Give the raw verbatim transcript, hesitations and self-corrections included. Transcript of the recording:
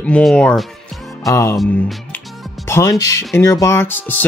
More um, punch in your box. So.